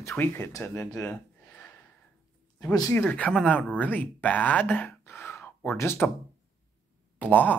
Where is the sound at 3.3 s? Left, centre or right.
Centre; by 6.1 s left.